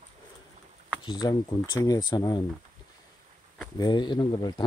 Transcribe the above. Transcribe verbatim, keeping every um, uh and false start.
기장군청에서는 왜 이런 거를